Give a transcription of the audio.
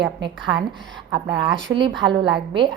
আপনি খান, আপনার আসলেই ভালো লাগবে।